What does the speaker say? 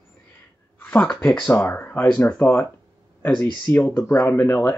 Fuck Pixar, Eisner thought as he sealed the brown manila